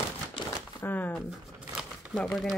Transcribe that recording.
What we're gonna